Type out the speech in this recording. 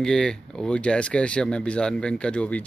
वो jazz cash या मैं मिज़ान बैंक का जो भी।